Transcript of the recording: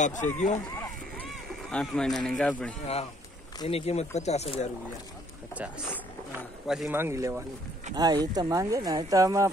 આપશે ગયો. 8 મહિનાની ગાભણી. હા, એની કિંમત 50,000 રૂપિયા. 50. હા, પાછી માંગી લેવાની. હા, એ તો માંગે ને, એ તો આમાં.